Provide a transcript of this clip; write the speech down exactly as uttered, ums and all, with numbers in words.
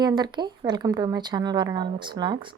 అందరికీ welcome to my channel Varunal mix vlogs.